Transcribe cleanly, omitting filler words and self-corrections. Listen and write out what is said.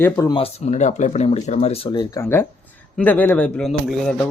April மாதத்துக்கு முன்னாடி apply பண்ணி முடிக்கிற மாதிரி சொல்லியிருக்காங்க. இந்த வேலை வாய்ப்பில் வந்து உங்களுக்கு ஏதாவது டவுட்.